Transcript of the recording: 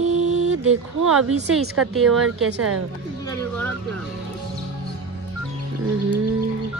देखो अभी से इसका तेवर कैसा है।